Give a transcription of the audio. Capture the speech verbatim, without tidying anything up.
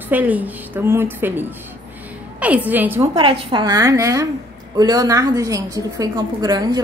Feliz, tô muito feliz. É isso, gente. Vamos parar de falar, né? O Leonardo, gente, ele foi em Campo Grande.